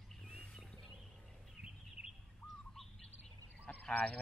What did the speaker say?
พัดพาใช่ไหม